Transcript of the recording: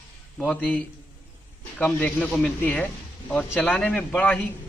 बहुत ही कम देखने को मिलती है और चलाने में बड़ा ही।